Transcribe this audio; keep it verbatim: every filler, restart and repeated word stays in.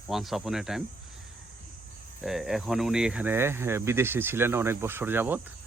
Once upon a time. এখন উনি এখানে আহ, বিদেশে ছিলেন অনেক বছর যাবৎ।